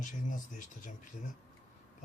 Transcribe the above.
Şeyini nasıl değiştireceğim pilini?